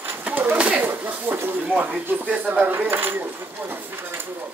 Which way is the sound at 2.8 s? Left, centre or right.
Right.